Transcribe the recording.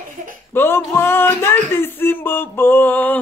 Baba neredesin baba?